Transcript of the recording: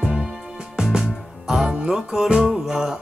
あの頃は。